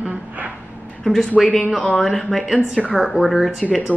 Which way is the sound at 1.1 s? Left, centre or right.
Left.